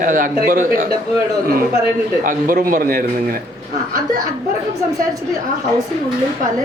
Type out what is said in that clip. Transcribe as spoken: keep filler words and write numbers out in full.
അത് അക്ബർ ബിൽഡപ്പ് വേണോ എന്നൊക്കെ പറയുന്നുണ്ട്. അക്ബറും പറഞ്ഞായിരുന്നു ഇങ്ങനെ. ആ, അത് അക്ബറൊക്കെ സംസാരിച്ചത് ആ ഹൗസിനുള്ളിൽ പല.